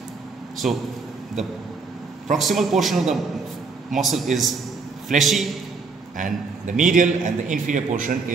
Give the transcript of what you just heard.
So the proximal portion of the muscle is fleshy, and the medial and the inferior portion